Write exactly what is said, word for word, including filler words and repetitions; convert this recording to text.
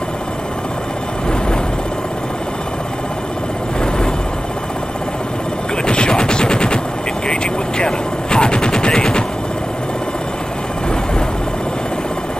Good shot, sir. Engaging with cannon. Hot damn.